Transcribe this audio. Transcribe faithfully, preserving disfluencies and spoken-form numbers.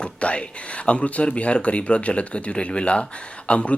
वृत्त आहे. अमृतसर बिहार गरीब रथ जलदगती रेल्वेला अमृत.